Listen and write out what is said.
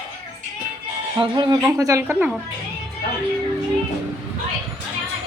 હવે થોડો થોડો પંખો ચાલુ કરી નાખો.